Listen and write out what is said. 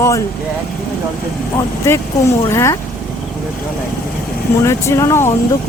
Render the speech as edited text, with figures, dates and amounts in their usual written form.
একদিনে জল অর্ধেক কোমর। হ্যাঁ, মনে হচ্ছিল না অন্ধ।